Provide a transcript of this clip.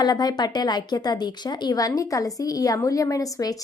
వల్లభాయ్ పటేల్ ఐక్యతా దీక్ష ఇవన్నీ కలిసి ఈ అమూల్యమైన స్వేచ్ఛ.